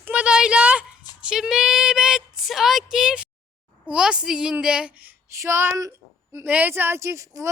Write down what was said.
Madayla şimdi Mehmet Akif Uvas Ligi'nde şu an Mehmet Akif.